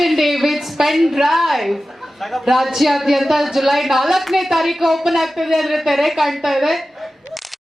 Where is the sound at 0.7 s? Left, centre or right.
Centre.